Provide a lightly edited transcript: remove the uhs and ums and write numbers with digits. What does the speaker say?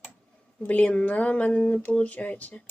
Блін, на мене не виходить.